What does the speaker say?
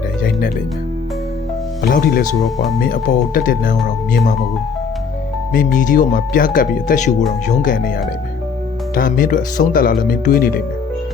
ရိုက်နှက်လိမ့်မယ်ဘယ်လောက်ထိလဲဆိုတော့ကွာမင်းအပေါ်တက်တဲ့လမ်းကိုတော့မြင်မှာမဟုတ်ဘူး။မင်းမြေကြီးပေါ်မှာပြားကပ်ပြီးအသက်ရှူဖို့တော့ရုန်းကန်နေရလိမ့်မယ်ဒါမင်းအတွက်အဆုံးသတ်လာလို့မင်းတွေးနေလိမ့်မယ်။